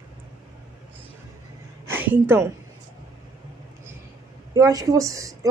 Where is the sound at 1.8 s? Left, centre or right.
Centre.